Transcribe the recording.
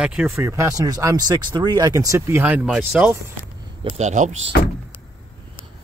Back here for your passengers, I'm 6'3". I can sit behind myself, if that helps.